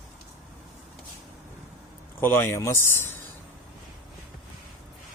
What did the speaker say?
Kolonyamız.